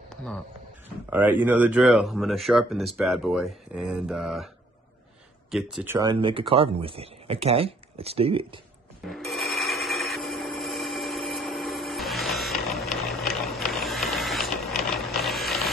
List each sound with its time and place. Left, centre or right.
0.1 s a sound: centre
0.8 s speech: centre
5.5 s speech: centre
9.0 s telephone bell ringing: centre